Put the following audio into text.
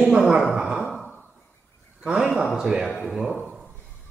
හරහා කායික අකුසලයක් වුණොත්.